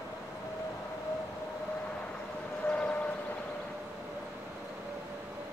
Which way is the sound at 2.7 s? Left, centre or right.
Centre.